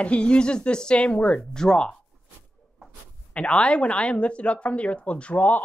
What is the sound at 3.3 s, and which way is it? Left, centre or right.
Speech, left.